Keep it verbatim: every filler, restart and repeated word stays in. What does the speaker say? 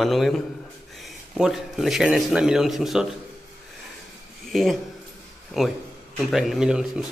Обманываем. Вот начальная цена миллион семьсот. И, ой, ну правильно, миллион семьсот.